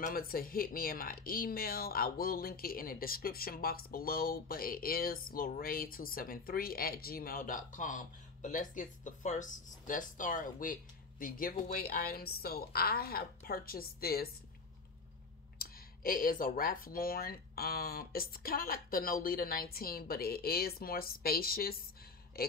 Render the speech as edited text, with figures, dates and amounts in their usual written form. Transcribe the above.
Remember to hit me in my email. I will link it in the description box below, but it is lorae273@gmail.com. But let's get to the first. Let's start with the giveaway items. So I have purchased this. It is a Ralph Lauren. It's kind of like the Nolita 19, but it is more spacious. It